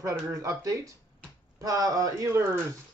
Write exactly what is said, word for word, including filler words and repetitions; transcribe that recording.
Predators update. Pa, uh, Ehlers.